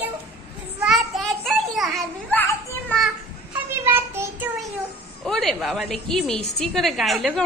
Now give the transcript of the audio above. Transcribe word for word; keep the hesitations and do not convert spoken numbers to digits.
Birthday to you. Happy birthday, Ma. Happy birthday to you. ওরে বাবা রে, কি মিষ্টি করে গাইলো গো।